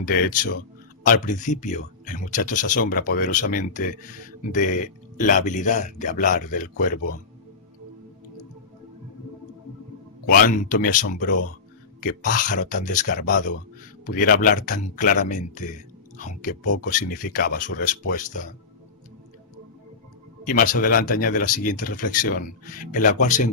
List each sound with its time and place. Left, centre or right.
0.0 s speech: left
10.2 s speech: left
20.4 s speech: left